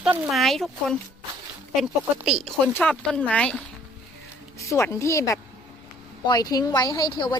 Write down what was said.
ต้นไม้ทุกคน เป็นปกติคนชอบต้นไม้ ส่วนที่แบบ ปล่อยทิ้งไว้ให้เทว